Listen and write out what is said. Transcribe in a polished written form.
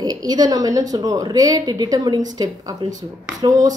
இதை நம்ம என்னன்னு சொல்கிறோம்? Rate determining step அப்படின்னு சொல்லுவோம். ஸ்லோ.